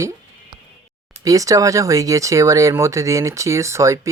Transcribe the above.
পেঁয়াজটা ভাজা হয়ে গিয়েছে, এবারে এর মধ্যে দিয়ে নিচ্ছি 6 পিস।